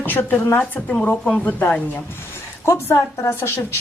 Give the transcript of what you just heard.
14 роком видання. Кобзар Тараса Шевченка.